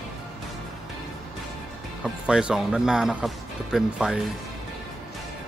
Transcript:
ครับไฟส่องด้านหน้านะครับ จะเป็นไฟ